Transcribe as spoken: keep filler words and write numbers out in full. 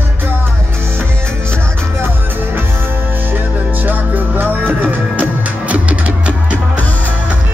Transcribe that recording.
Shouldn't talk about it. Shouldn't talk about it.